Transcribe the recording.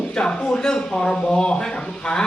จะพูดเรื่องพรบให้กับลูกค้า